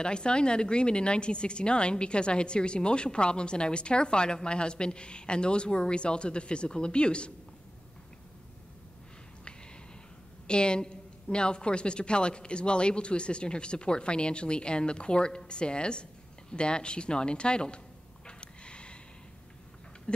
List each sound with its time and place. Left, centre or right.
0.0 s a woman's voice: left
10.4 s a woman's voice: left
18.2 s a sound: left